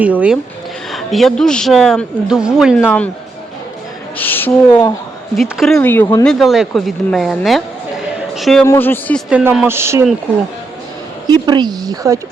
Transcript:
Я дуже довольна, що відкрили його недалеко від мене, що я можу сісти на машинку і приїхати.